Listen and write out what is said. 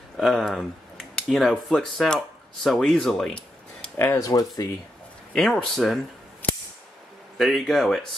you know, flicks out so easily. As with the Emerson, there you go, it